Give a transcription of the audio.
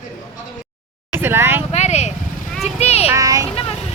பாரு சித்தி. சின்ன பசங்க.